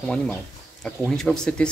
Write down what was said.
Com o animal. A corrente para você ter